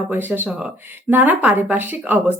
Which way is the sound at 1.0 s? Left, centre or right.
Right.